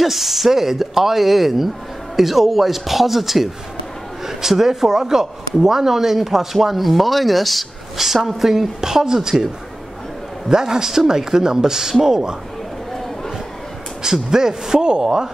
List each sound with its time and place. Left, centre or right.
0.0 s a man's voice: centre
10.5 s speech: centre
14.3 s speech: centre